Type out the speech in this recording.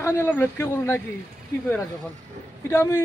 অলপ লেটকৈ কৰোঁ না কি, কি কয় ৰাজসকল? এতিয়া আমি।